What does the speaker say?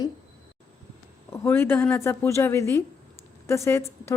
होळी दहनाचा पूजाविधी तसेच.